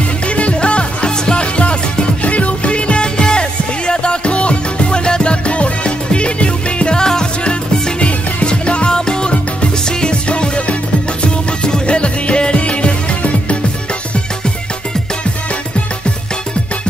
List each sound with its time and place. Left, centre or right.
0.4 s music: left